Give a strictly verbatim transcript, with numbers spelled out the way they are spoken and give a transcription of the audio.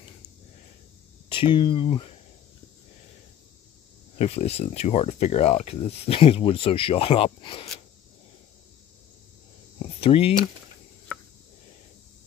Two. Hopefully this isn't too hard to figure out because this, this wood's so shot up. Three.